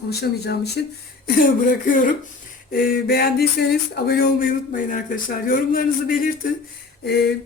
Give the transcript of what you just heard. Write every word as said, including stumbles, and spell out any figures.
Konuşamayacağım için bırakıyorum. E, beğendiyseniz abone olmayı unutmayın arkadaşlar. Yorumlarınızı belirtin. E,